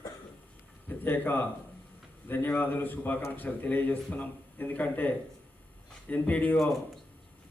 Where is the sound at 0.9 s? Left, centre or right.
Left.